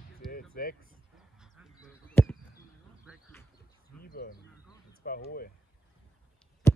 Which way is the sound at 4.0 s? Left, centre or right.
Left.